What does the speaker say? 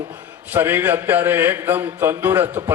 શરીર અત્યારે એકદમ તંદુરસ્ત.